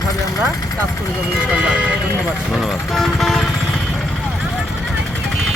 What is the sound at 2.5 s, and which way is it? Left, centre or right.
Speech, centre.